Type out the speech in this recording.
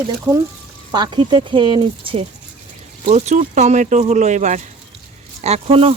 দেখুন পাখিতে খেয়ে নিচ্ছে, প্রচুর টমেটো হলো এবার, এখনো।